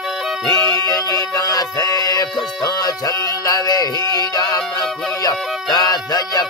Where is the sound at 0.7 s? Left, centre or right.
Left.